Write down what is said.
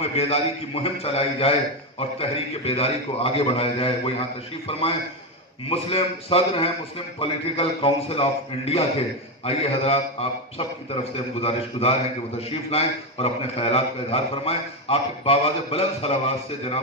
में बेदारी की मुहिम चलाई जाए और तहरीक बेदारी को आगे बढ़ाया जाए। वो यहाँ तशरीफ फरमाएं। मुस्लिम सदर हैं Muslim political council of India के। आइए हज़रात, आप सब की तरफ से हम गुजारिश गुजार हैं कि वो तशरीफ लाएं और अपने ख्यालात का इजहार फरमाएं। आप एक बावाज़ बुलंद सलावात से जनाब।